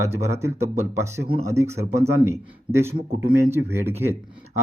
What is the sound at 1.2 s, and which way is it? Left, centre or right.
Speech, right.